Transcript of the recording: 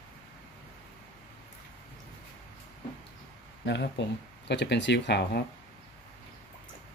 นะครับผมก็จะเป็นซีอิ๊วขาวครับ